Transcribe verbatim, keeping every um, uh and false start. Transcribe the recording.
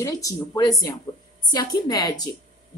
Direitinho. Por exemplo, se aqui mede